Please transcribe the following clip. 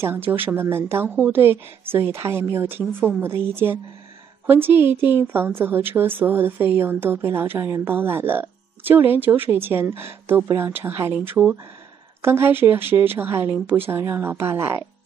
讲究什么门当户对，所以他也没有听父母的意见。婚期一定，房子和车所有的费用都被老丈人包揽了，就连酒水钱都不让陈海玲出。刚开始时，陈海玲不想让老爸来。